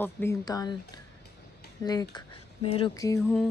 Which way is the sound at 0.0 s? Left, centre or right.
Centre.